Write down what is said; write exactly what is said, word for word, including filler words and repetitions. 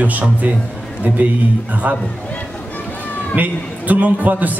Chantée des pays arabes. Mais tout le monde croit que c'est